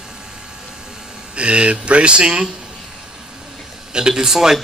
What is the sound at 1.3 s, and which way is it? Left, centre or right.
A man's voice, right.